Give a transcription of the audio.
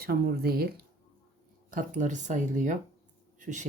Çamur değil. Katları sayılıyor. Şu şekilde.